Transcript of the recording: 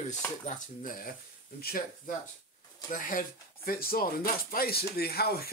Sit that in there and check that the head fits on, and that's basically how we're